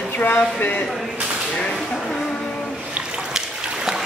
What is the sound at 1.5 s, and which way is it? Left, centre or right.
Whip, centre.